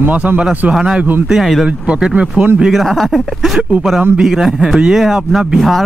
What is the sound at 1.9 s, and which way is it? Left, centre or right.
Speech, centre.